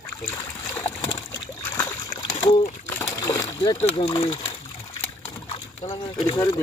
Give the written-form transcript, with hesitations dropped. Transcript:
ও দেখতেছি আমি।